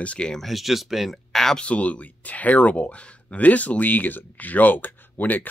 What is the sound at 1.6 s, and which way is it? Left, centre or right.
Speech, left.